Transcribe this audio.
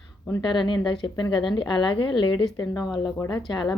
ఉంటారని ఇందాక చెప్పాను కదండి. అలాగే లేడీస్ తినడం వల్ల కూడా చాలా.